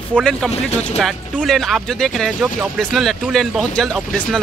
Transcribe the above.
4 लेन complete हो चुका है। 2 लेन आप जो देख रहे हैं जो कि ऑपरेशनल है, 2 लेन बहुत जल्द ऑपरेशनल।